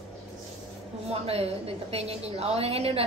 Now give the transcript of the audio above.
មាត់ដូចតែពេលយើងចេញល្អហ្នឹង។